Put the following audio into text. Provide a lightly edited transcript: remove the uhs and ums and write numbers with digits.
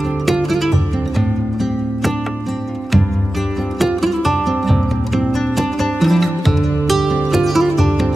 (no speech)